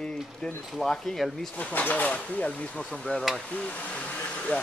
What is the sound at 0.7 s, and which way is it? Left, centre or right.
Speech, centre.